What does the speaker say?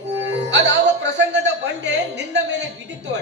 ಅದಾವ ಪ್ರಸಂಗದ ಬಂಡೆ ನಿನ್ನ ಮೇಲೆ ಬಿದ್ದಿತ್ತು.